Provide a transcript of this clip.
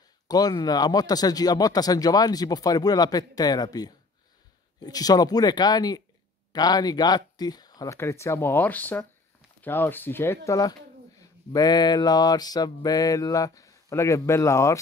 A Motta San Giovanni si può fare pure la pet therapy. Ci sono pure cani, gatti. Allora accarezziamo Orsa. Ciao Orsicettola. Bella Orsa, bella. Guarda che bella Orsa.